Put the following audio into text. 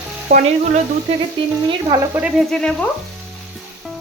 পনিরগুলো 2 থেকে 3 মিনিট ভালো করে ভেজে নেব।